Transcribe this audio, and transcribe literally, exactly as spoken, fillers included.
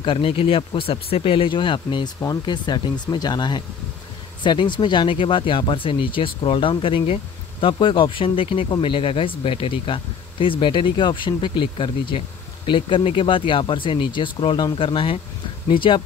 करने के लिए आपको सबसे पहले जो है अपने इस फ़ोन के सेटिंग्स में जाना है। सेटिंग्स में जाने के बाद यहाँ पर से नीचे स्क्रॉल डाउन करेंगे तो आपको एक ऑप्शन देखने को मिलेगा गाइस बैटरी का। तो इस बैटरी के ऑप्शन पे क्लिक कर दीजिए। क्लिक करने के बाद यहाँ पर से नीचे स्क्रॉल डाउन करना है। नीचे आप।